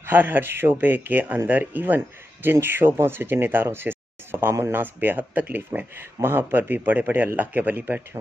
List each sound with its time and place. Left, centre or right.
0.0 s speech: right